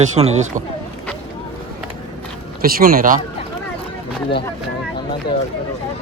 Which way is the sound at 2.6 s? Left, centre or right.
Right.